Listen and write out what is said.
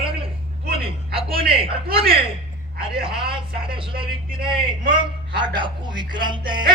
ओळखलं का? कोण आहे? हा कोण आहे? अरे कोण आहे? अरे हा साधा सुद्धा व्यक्ती नाही. मग? हा डाकू विक्रांत आहे.